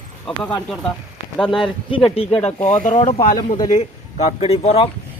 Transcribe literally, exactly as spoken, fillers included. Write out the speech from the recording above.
ഒക്കെ കാണിച്ചു കൊടുത്താ. ഇതാ നിരത്തി കെട്ടിക്കട കോതറോഡ് പാലം മുതൽ കക്കിടിപ്പുറം.